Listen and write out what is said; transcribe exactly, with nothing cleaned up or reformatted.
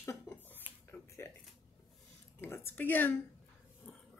Okay, let's begin. All